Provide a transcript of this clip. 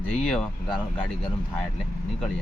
જઈએ હવે, ગાડી ગરમ થાય એટલે નીકળીએ.